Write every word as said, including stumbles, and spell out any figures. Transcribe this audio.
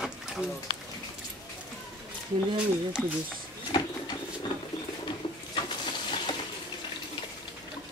Hindi yan, ito this.